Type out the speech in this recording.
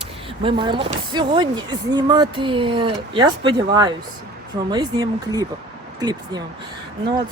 Ми маємо сьогодні знімати. Я сподіваюся, що ми знімемо кліп. Кліп знімемо. Ну,